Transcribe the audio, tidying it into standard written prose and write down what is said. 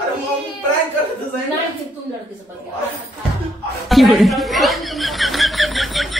अरे हम प्रैंक कर रहे थे सही में। नहीं, तुम लड़की से बतियाओ।